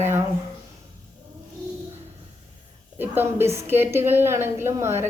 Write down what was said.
ഇപ്പം ബിസ്ക്കറ്റുകളിലാണെങ്കിലും മാരക.